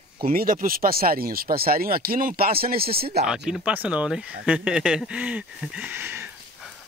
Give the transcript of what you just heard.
Comida para os passarinhos. Passarinho aqui não passa necessidade. Aqui não passa não, né? Aqui não.